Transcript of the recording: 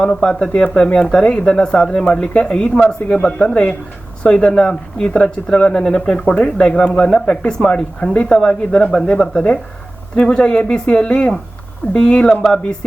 ಸಮಾನುಪಾತತೆಯ ಪ್ರಮೇಯ ಅಂತಾರೆ. ಇದನ್ನು ಸಾಧನೆ ಮಾಡಲಿಕ್ಕೆ 5 ಮಾರ್ಕ್ಸಿಗೆ ಬತ್ತಂದರೆ, ಸೊ ಇದನ್ನು ಈ ಥರ ಚಿತ್ರಗಳನ್ನು ನೆನಪಿಟ್ಕೊಡ್ರಿ, ಡಯಾಗ್ರಾಮ್ಗಳನ್ನು ಪ್ರಾಕ್ಟೀಸ್ ಮಾಡಿ, ಖಂಡಿತವಾಗಿ ಇದನ್ನು ಬಂದೇ ಬರ್ತದೆ. ತ್ರಿಭುಜ ABCಯಲ್ಲಿ DE ಲಂಬ BC.